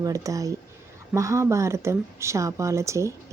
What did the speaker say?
పడతాయి. మహాభారతం శాపాలచే.